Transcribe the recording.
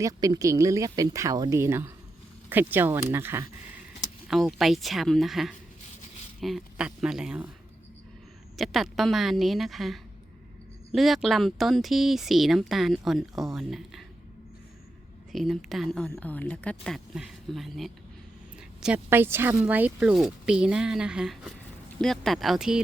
เรียกเป็นกิ่งหรือเรียกเป็นเถาดีเนาะ ขจรนะคะ เอาไปชำนะคะ ตัดมาแล้ว จะตัดประมาณนี้นะคะ เลือกลำต้นที่สีน้ำตาลอ่อนๆน่ะ สีน้ำตาลอ่อนๆ แล้วก็ตัดมาประมาณนี้ จะไปชำไว้ปลูกปีหน้านะคะ เลือกตัดเอาที่